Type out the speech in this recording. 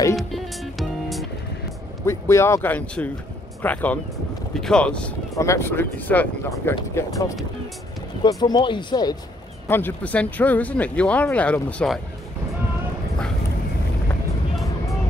We are going to crack on because I'm absolutely certain that I'm going to get accosted. But from what he said, 100% true, isn't it? You are allowed on the site.